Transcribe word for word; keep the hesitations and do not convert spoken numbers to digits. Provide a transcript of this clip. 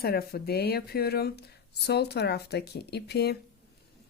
Tarafı D yapıyorum. Sol taraftaki ipi.